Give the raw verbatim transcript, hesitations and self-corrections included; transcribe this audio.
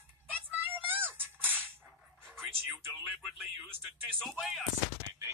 That's my remote! Which you deliberately used to disobey us. And they